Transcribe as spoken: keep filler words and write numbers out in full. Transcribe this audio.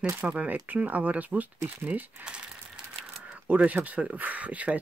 Nächstes Mal beim Action, aber das wusste ich nicht. Oder ich hab's, ich weiß.